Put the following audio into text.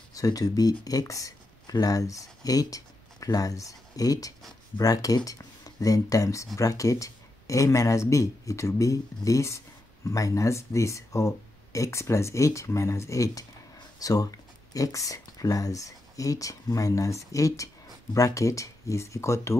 So it will be x plus 8 plus 8 bracket, then times bracket a minus b, it will be this minus this, or x plus 8 minus 8. So x plus 8 minus 8 bracket is equal to.